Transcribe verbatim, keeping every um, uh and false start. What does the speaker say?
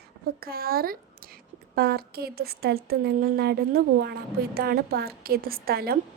അപ്പോൾ car park ചെയ്ത സ്ഥലത്ത് ഞങ്ങൾ നടന്നു പോവാണ്. അപ്പോൾ ഇതാണ് പാർക്ക് ചെയ്ത സ്ഥലം.